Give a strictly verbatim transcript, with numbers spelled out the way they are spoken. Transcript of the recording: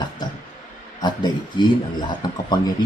At daigin ang lahat ng kapangyarihan.